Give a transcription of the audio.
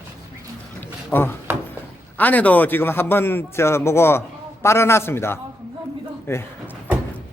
안에도 지금 한번 저 뭐고 빨아놨습니다. 아, 감사합니다. 예.